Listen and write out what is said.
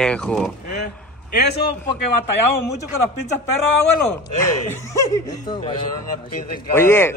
Eso porque batallamos mucho con las pinchas perras, abuelo. Oye,